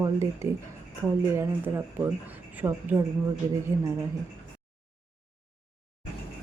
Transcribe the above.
Fall देते. Fall दिल्यानंतर आपण शॉप झाडून वगैरे घेणार आहे.